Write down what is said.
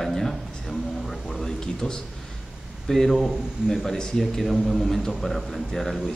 Que se llamó Recuerdo de Iquitos, pero me parecía que era un buen momento para plantear algo.